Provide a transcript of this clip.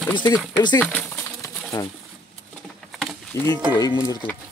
ಎಬ್ಸ್ ತೆಗಿ, ಎಬ್ಸ್ ತೆಗಿ. ಹಾಂ, ಈಗ ಈಗ ತಗೋ, ಈಗ ಮುಂದೆ ತಗೋ.